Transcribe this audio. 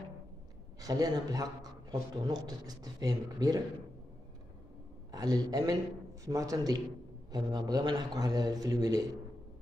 خلينا بالحق نحطوا نقطة استفهام كبيرة على الأمن في المعتمدية، بغير ما نحكوا على في الولاية.